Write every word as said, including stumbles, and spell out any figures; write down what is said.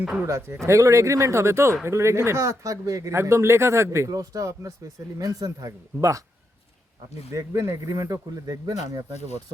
Include আছে। এগুলোর agreement হবে তো? এগুলোর এগ্রিমেন্ট লেখা থাকবে, agreement। একদম লেখা থাকবে। ক্লজটা আপনার স্পেশালি মেনশন থাকবে। বাহ। আপনি দেখবেন, এগ্রিমেন্টও খুলে দেখবেন, আমি আপনাকে হোয়াটসঅ্যাপ।